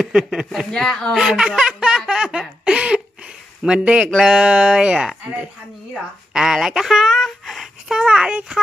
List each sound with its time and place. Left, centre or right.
0.1 s speech: centre
0.7 s speech: centre
1.2 s a sound: centre
2.0 s speech: centre
2.6 s a sound: centre
4.2 s speech: centre
7.9 s speech: centre